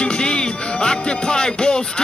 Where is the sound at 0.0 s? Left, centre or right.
Left.